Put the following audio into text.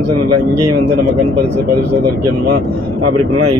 இல்லை. இங்கேயும் வந்து நம்ம கண் பரிசோதனை வைக்கணுமா அப்படி இப்படிலாம்.